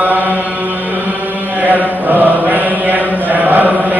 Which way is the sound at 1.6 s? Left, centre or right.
Right.